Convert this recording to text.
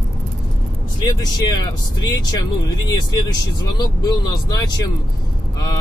Следующая встреча, ну, вернее, следующий звонок был назначен.